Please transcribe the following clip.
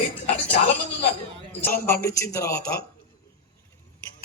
అంటే చాలా మంది ఉన్నారు. చాలా పండించిన తర్వాత.